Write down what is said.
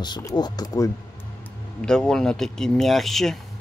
Ох, какой довольно-таки мягче.